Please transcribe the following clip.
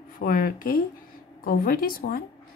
4K, cover this one.